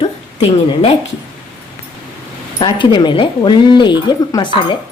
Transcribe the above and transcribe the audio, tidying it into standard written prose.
ತೆಂಗಿನೆಣ್ಣೆ ಹಾಕಿ. ಹಾಕಿದ ಮೇಲೆ ಒಳ್ಳೆ ಹೀಗೆ ಮಸಾಲೆ.